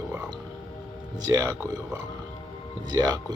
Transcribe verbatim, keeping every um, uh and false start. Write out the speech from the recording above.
Вам, дякую вам, дякую.